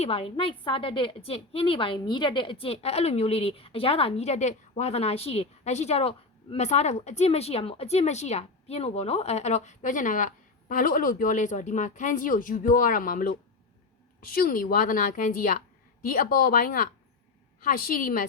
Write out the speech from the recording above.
ပါတယ်နှိုက်စားတတ်တဲ့အကျင့်ဟင်းတွေပါတယ်မြည်တတ်တဲ့အကျင့်အဲ့လိုမျိုးလေးတွေအရသာမြည်တတ်တဲ့ဝါသနာရှိတယ်။လက်ရှိကျတော့မစားတတ်ဘူးအကျင့်မရှိတာမဟုတ်အကျင့်မရှိတာပြင်းလို့ပေါ့နော်။အဲ့တော့ပြောချင်တာကဘာလို့အဲ့လိုပြောလဲဆိုတော့ဒီမှာခန်းကြီးကိုယူပြောရတာမှာမလို့ရှုမီဝါသနာခန်းကြီးကဒီအပေါ်ပိုင်းကဟာရှိရီမ။